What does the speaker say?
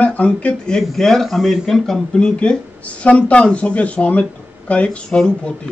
अंकित एक गैर American company के समता अंशों के स्वामित्व का एक स्वरूप होती है।